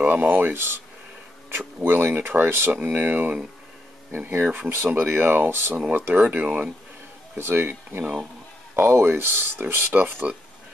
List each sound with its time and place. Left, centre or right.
0.0 s speech: right
1.8 s speech: right
4.5 s speech: right
5.9 s speech: right
7.3 s speech: right
9.9 s speech: right